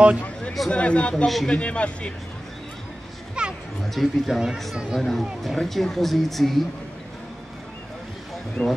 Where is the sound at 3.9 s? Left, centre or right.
Centre.